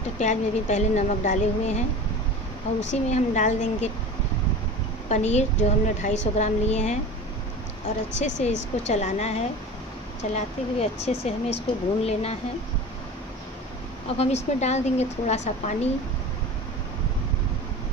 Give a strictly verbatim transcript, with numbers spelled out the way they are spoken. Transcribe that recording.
प्याज में भी पहले नमक डाले हुए हैं और उसी में हम डाल देंगे पनीर जो हमने ढाई सौ ग्राम लिए हैं और अच्छे से इसको चलाना है। चलाते हुए अच्छे से हमें इसको भून लेना है। अब हम इसमें डाल देंगे थोड़ा सा पानी।